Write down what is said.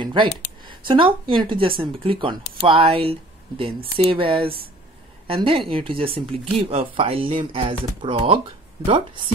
Right? So now you need to just simply click on file, then save as, and then you need to just simply give a file name as a prog.cpp.